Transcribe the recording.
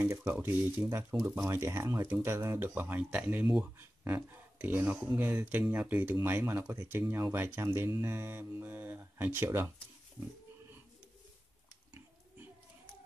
Nhập khẩu thì chúng ta không được bảo hành tại hãng mà chúng ta được bảo hành tại nơi mua. Đó. Thì nó cũng chênh nhau tùy từng máy mà nó có thể chênh nhau vài trăm đến hàng triệu đồng.